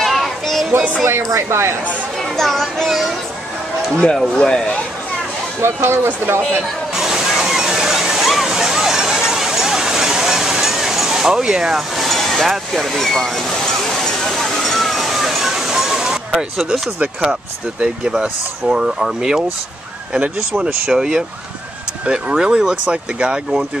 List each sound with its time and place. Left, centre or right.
0.0 s child singing: centre
1.0 s speech: right
2.3 s speech: centre
3.9 s speech: centre
5.6 s speech: right
7.0 s water: centre
17.7 s speech: centre
20.8 s speech: centre